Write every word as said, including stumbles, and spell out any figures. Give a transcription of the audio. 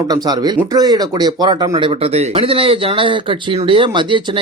மாவட்டம் சார்பில் முற்றுகையிடக்கூடிய போராட்டம் நடைபெற்றது. மனிதநேய ஜனநாயக கட்சியினுடைய மத்திய சென்னை.